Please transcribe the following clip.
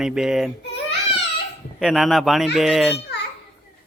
બેન, એ નાના ભાણી બેન.